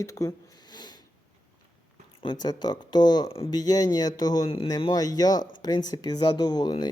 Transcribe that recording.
Оце так. То бієння того немає. Я, в принципі, задоволений.